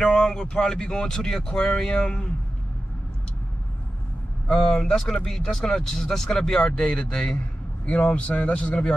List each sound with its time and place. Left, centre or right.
0.0 s speech: centre
4.5 s a man's voice: centre